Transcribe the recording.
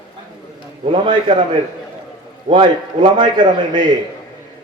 ওলামায়ে কেরামের ওয়াইফ, ওলামায়ে কেরামের মেয়ে।